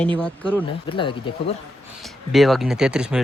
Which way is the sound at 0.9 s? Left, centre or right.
Centre.